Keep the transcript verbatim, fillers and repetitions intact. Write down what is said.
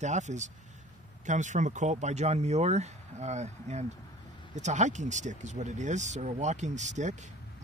Staff is comes from a quote by John Muir, uh, and it's a hiking stick is what it is, or a walking stick.